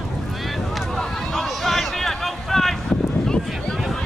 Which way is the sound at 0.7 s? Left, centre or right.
Centre.